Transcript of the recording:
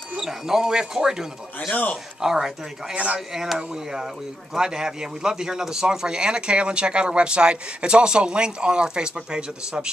Now, normally we have Corey doing the vocals. I know. All right, there you go. Anna, we're glad to have you, and we'd love to hear another song from you. Anna Kaelin, check out her website. It's also linked on our Facebook page at the Sub.